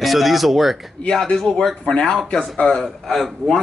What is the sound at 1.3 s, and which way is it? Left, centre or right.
A man's voice, centre.